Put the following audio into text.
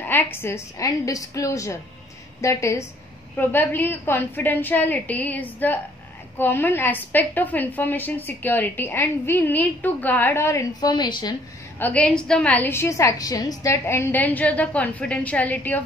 Access and disclosure. That is, probably confidentiality is the common aspect of information security, and we need to guard our information against the malicious actions that endanger the confidentiality of